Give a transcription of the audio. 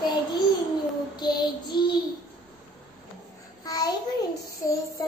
Study in UKG. I going to say